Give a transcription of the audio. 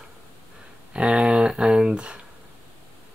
And.